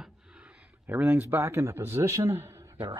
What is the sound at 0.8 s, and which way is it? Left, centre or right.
Speech, right.